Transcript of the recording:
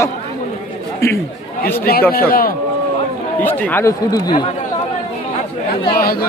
Stick দর্শক, stick. আলু ছোট দি।